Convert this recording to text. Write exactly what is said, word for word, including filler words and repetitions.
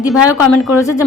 দিদিভাইও comment করেছে যে।